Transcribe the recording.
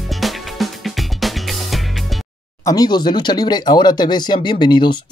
Amigos de Lucha Libre Ahora TV, sean bienvenidos.